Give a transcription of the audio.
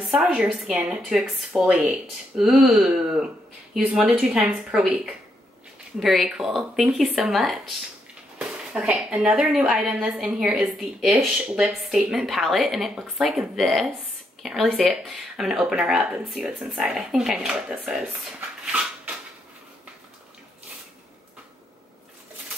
Massage your skin to exfoliate. Ooh. Use 1 to 2 times per week. Very cool. Thank you so much. Okay, another new item that's in here is the Ish Lip Statement Palette, and it looks like this. Can't really see it. I'm gonna open her up and see what's inside. I think I know what this is.